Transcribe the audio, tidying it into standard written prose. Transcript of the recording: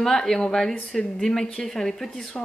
Et on va aller se démaquiller, faire les petits soins.